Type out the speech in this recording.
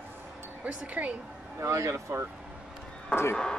Where's the cream? Now I gotta fart. Dude.